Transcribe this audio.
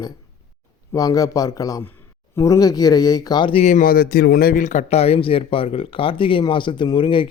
வாங்க பார்க்கலாம். முருங்கைக்கீரையை கார்த்திகை மாதத்தில் உணவில் கட்டாயம் சேர்ப்பார்கள். கார்த்திகை மாதத்து முருங்கை.